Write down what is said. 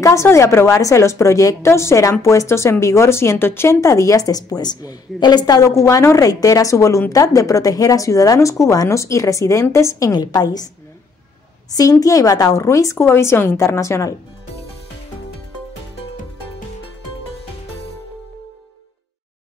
Caso de aprobarse los proyectos, serán puestos en vigor 180 días después. El Estado cubano reitera su voluntad de proteger a ciudadanos cubanos y residentes en el país. Cintia Ibatao Ruiz, Cubavisión Internacional.